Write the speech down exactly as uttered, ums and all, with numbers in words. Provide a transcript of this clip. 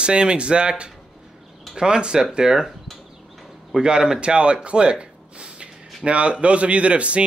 Same exact concept there. We got a metallic click. Now, those of you that have seen